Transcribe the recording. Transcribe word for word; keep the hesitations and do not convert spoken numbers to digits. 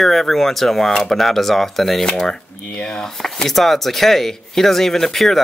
Every once in a while, but not as often anymore. Yeah. You thought it's like, hey, he doesn't even appear that.